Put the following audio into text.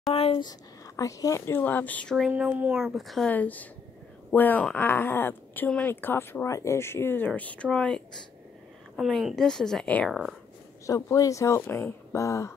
Guys, I can't do live stream no more because, well, I have too many copyright issues or strikes. I mean, this is an error. So please help me. Bye.